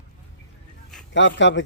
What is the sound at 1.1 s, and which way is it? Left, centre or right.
Speech, left.